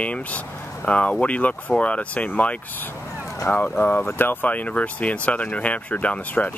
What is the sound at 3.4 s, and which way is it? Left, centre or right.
Speech, left.